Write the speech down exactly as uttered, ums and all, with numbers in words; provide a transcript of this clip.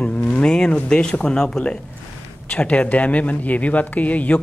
Main उद्देश्य को न भूले। छठे अध्याय में मैंने ये भी बात कही है, युक्त।